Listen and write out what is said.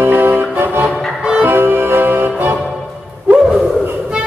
(no speech)